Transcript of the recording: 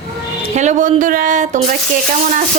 Hello বন্ধুরা, তোমরা কে কেমন আছো?